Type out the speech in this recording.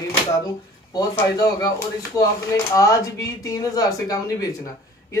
बता दूं बहुत फायदा होगा। और इसको आपने आज भी 3000 से कम नहीं बेचना। ये।